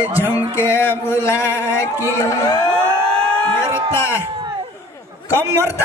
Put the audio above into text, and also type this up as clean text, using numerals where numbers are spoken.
झुम्के मुलाकी मेरो त कम्मर।